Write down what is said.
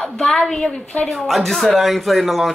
Bobby, you haven't played in a long time. I just said I ain't played in a long